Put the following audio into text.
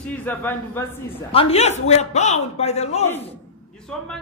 Caesar vanthu va Caesar. And yes, we are bound by the laws. Inde.